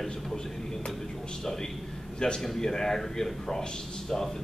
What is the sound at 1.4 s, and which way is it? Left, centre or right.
A man's voice, centre.